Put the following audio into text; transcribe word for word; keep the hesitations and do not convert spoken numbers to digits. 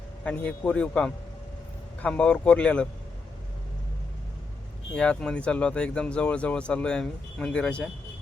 आणि हे कोरीव काम खांबावर कोरलेलं. या आतमध्ये चाललो आता, एकदम जवळजवळ चाललोय आम्ही मंदिराच्या.